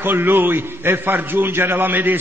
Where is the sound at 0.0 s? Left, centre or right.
Right.